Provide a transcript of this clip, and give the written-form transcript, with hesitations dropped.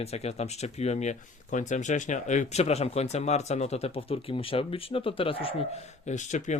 Więc jak ja tam szczepiłem je końcem września, przepraszam, końcem marca, no to te powtórki musiały być, no to teraz już mi szczepiłem.